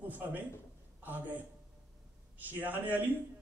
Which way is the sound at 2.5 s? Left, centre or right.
Right.